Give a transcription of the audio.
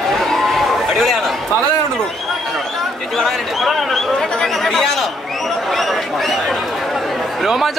അടിപൊളിയാണോ? Fahad bro. ചേച്ചി പടം എങ്ങനെയുണ്ട്? രോമാഞ്ചം.